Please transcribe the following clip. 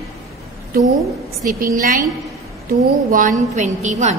2 sleeping line, 2 1 21.